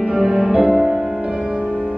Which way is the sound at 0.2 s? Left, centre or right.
Centre.